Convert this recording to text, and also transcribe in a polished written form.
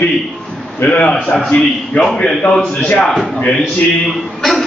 力，绝对要向心力，永远都指向圆心。